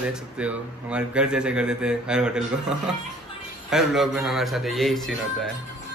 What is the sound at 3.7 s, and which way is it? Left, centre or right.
Speech, centre.